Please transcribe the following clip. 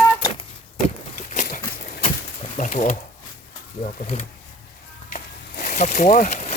มาตัวเอา เดี๋ยวก็ขึ้น ครับหัว